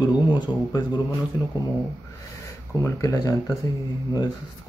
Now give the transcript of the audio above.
Grumos o pues grumos no, sino como el que la llanta no es.